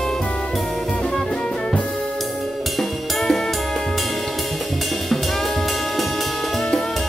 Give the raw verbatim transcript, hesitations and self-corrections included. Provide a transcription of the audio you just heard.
(no speech)